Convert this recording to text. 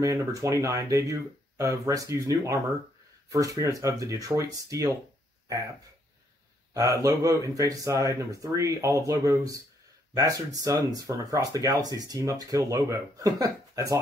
Number 29, debut of Rescue's new armor, first appearance of the Detroit Steel app. Lobo Infanticide number 3, all of Lobo's bastard sons from across the galaxies team up to kill Lobo. That's